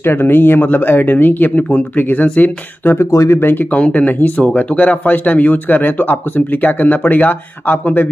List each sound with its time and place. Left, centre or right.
0.0 s speech: left
3.0 s speech: left
3.7 s speech: left